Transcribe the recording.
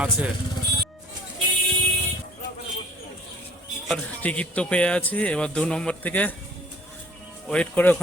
আছে। আর টিকিট তো পেয়ে আছি, এবার 2 নম্বর থেকে ওয়েট করে।